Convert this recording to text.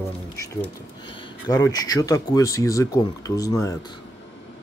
Четвертое. Короче, что такое с языком, кто знает?